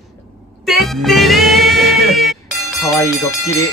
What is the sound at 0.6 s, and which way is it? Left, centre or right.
Speech, centre.